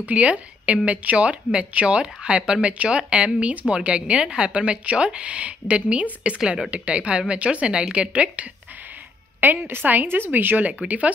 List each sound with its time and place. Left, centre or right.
0.0 s a woman's voice: right
9.4 s speech: right